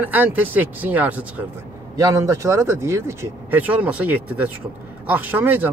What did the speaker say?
Ən tez 8-in yarısı çıxırdı. Yanındakılara da deyirdi ki, heç olmasa 7-də çıxın. Axşamacan.